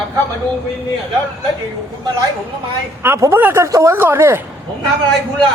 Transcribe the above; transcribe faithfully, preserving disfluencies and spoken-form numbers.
เข้ามาดูวินเนี่ยแล้วแล้วอยู่ๆคุณมาไล่ผมทำไม อ่ะผมเพิ่งกันตัวไว้ก่อนดิ ผมทำอะไรคุณล่ะ?